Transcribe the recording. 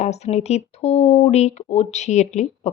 ચાસણીથી થોડીક ઓછી એટલી.